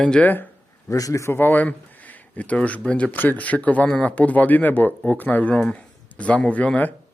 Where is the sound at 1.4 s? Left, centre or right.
Left.